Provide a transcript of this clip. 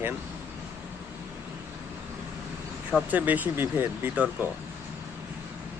সবচেয়ে বেশি বিভেদ, বিতর্ক।